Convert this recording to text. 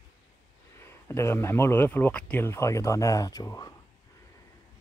هذا معمول غير في الوقت ديال الفيضانات.